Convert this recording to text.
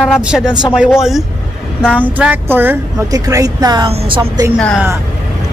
Rub siya doon sa may wall ng tractor, magki-create ng something na.